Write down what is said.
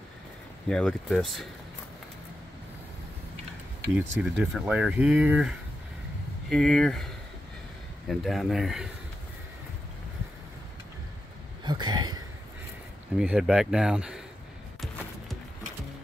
Yeah, look at this. You can see the different layer here, here, and down there. Okay, let me head back down.